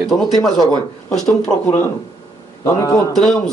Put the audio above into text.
Então não tem mais o Agone. Nós estamos procurando. Nós não encontramos.